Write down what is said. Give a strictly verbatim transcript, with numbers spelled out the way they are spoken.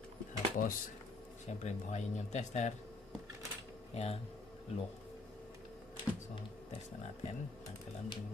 Tapos, siyempre buhayin yung tester. Ayan, low. So, test na natin. Tanggal ang dulo.